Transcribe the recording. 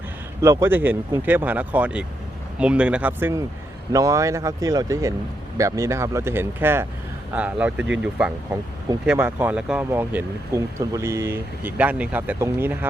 เราก็จะเห็นกรุงเทพมหานครอีกมุมหนึ่งนะครับ ซึ่งน้อยนะครับที่เราจะเห็นแบบนี้นะครับ เราจะเห็นแค่ เราจะยืนอยู่ฝั่งของกรุงเทพมหานคร แล้วก็มองเห็นกรุงธนบุรีอีกด้านหนึ่งครับ แต่ตรงนี้นะครับ